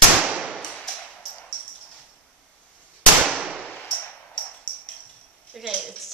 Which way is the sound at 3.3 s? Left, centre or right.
Centre.